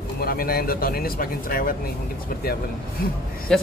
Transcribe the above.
Umur Ameena yang 2 tahun ini semakin cerewet nih, mungkin seperti apa nih? Ya.